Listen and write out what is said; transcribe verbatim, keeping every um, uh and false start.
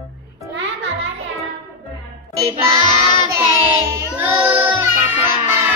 来，爸爸了。 Happy birthday to 爸爸。